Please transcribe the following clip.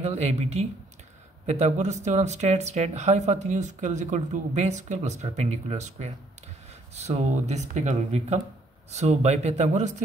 ABD. Pythagoras theorem states that hypotenuse square is equal to base square plus perpendicular square. So this figure will become, so by Pythagoras